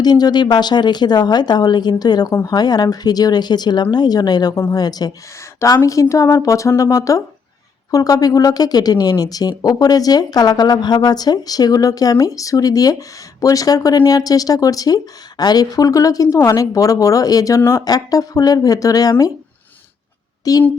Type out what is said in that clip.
দিন যদি বাসায় রেখে দেওয়া হয় তাহলে কিন্তু এরকম হয়। আর আমি ফ্রিজেও রেখেছিলাম না, এই জন্য এরকম হয়েছে। তো আমি কিন্তু আমার পছন্দ মতো ফুলকপিগুলোকে কেটে নিয়ে নিচ্ছি। ওপরে যে কালা কালা ভাব আছে সেগুলোকে আমি ছুরি দিয়ে পরিষ্কার করে নেওয়ার চেষ্টা করছি। আর এই ফুলগুলো কিন্তু অনেক বড় বড়, এজন্য একটা ফুলের ভেতরে আমি 3।